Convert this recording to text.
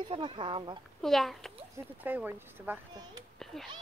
En dan gaan we. Ja. Er zitten twee hondjes te wachten. Ja.